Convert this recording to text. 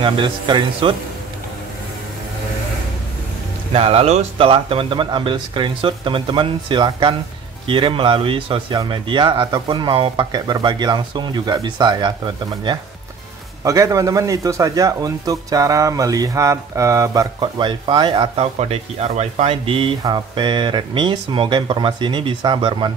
Mengambil screenshot. Nah, lalu setelah teman-teman ambil screenshot, teman-teman silahkan kirim melalui sosial media ataupun mau pakai berbagi langsung juga bisa ya teman-teman ya. Oke teman-teman, itu saja untuk cara melihat barcode WiFi atau kode QR WiFi di HP Redmi. Semoga informasi ini bisa bermanfaat.